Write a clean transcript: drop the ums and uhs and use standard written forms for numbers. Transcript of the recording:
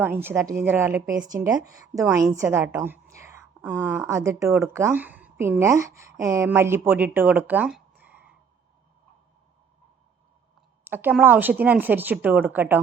വാങ്ങിച്ചതാട്ടോ, ginger garlic പേസ്റ്റിന്റെ ഇത് വാങ്ങിച്ചതാട്ടോ. അതിട്ട് കൊടുക്കുക. പിന്നെ മല്ലിപ്പൊടി ഇട്ട് കൊടുക്കുക. ഒക്കെ നമ്മൾ ആവശ്യത്തിനനുസരിച്ച് ഇട്ട് കൊടുക്കുക കേട്ടോ.